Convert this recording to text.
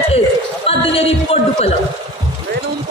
Is Paddineni Poddupalam.